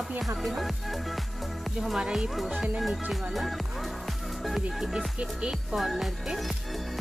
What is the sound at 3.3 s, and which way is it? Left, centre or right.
Music, centre.